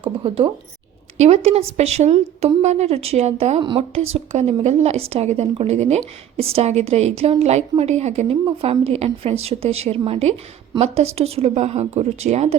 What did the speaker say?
ಹಾಕಬಹುದು. ಇವತ್ತಿನ ಸ್ಪೆಷಲ್ ತುಂಬಾ ರುಚಿಯಾದ ಮೊಟ್ಟೆ ಸುಕ್ಕ ನಿಮಗೆಲ್ಲ ಇಷ್ಟ ಆಗಿದೆ ಅಂದ್ಕೊಂಡಿದ್ದೀನಿ. ಇಷ್ಟ ಆಗಿದ್ದರೆ ಈಗಲೇ ಒಂದು ಲೈಕ್ ಮಾಡಿ, ಹಾಗೆ ನಿಮ್ಮ family and friends ಜೊತೆ ಶೇರ್ ಮಾಡಿ. ಮತ್ತಷ್ಟು ಸುಲಭ ಹಾಗೂ ರುಚಿಯಾದ.